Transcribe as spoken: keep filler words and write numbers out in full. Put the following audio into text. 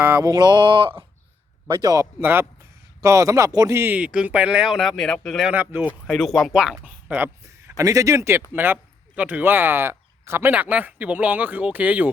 วงล้อ ใบจอบนะครับ ก็สำหรับคนที่กึงเป็นแล้วนะครับเนี่ยนะครับกึงแล้วนะครับดูให้ดูความกว้างนะครับ อันนี้จะยื่นเจ็ดนะครับ ก็ถือว่าขับไม่หนักนะ ที่ผมลองก็คือโอเคอยู่